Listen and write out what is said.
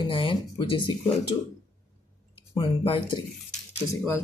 9, which is equal to 1 by 3, which is equal.